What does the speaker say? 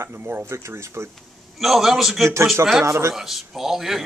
Into moral victories, but no, that was a good push back for us, Paul. Yeah.